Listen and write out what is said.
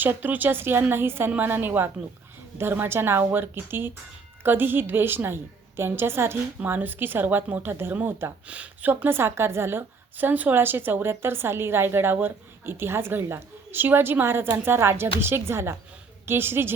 शत्रूच्या स्त्रियांनाही सन्मानाने वागणूक. धर्माच्या नावावर कधीही द्वेष नाही. त्यांच्यासाठी माणुसकी सर्वात मोठा धर्म होता. स्वप्न साकार झालं. सन 1674 साली रायगडावर इतिहास घडला. शिवाजी महाराजांचा राज्याभिषेक झाला. केशरी.